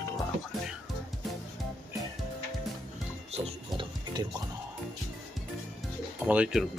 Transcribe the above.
取らなあかんね。さあ、まだいてるかな。あ、まだいてる。